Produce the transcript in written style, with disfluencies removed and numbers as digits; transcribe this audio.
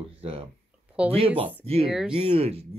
Pulleys? Gearbox, gears.